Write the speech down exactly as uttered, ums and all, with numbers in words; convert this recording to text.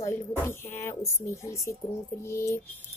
Soil होती है उसमें ही इसे ग्रो करिए।